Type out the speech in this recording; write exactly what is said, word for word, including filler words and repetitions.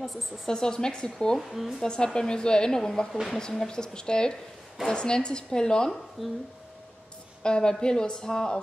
Was ist das? Das ist aus Mexiko. Mhm. Das hat bei mir so Erinnerungen wachgerufen, deswegen habe ich das bestellt. Das nennt sich Pelon, Mhm. äh, weil Pelo ist Haar auf.